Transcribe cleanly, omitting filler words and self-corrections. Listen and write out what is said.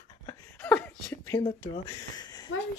She be in the door. Where is